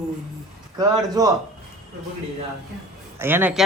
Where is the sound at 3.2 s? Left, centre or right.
Centre.